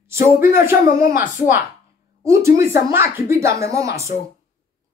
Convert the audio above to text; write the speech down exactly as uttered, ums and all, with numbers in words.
Sɛ obi bɛhwɛ me moma so a, wotumi sɛ mark bi da me moma so.